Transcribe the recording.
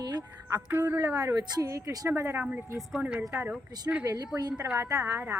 అక్రూరుల వారు వచ్చి కృష్ణ బలరాముని తీసుకొని వెళ్తారో, కృష్ణుడు వెళ్ళిపోయిన తర్వాత.